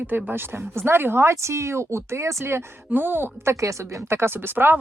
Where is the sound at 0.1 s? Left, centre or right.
Right.